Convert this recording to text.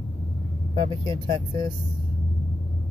Barbecue in Texas.